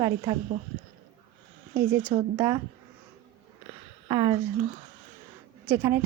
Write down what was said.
বাড়ি থাকবো। এই যে ছোদ্দা, আর যেখানে।